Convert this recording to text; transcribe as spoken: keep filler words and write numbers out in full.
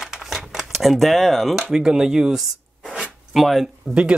And then we're gonna use my biggest